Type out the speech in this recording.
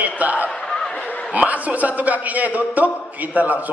Masuk satu kakinya itu, tuh kita langsung.